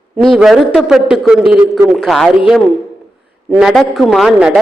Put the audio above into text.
நீ வருத்தப்பட்டு கொண்டிருக்கும் காரியம் நடக்குமா?